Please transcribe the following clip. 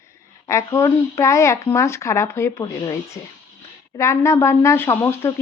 এখন প্রায় এক মাস খারাপ হয়ে পড়ে রয়েছে। রান্না বান্না সমস্ত।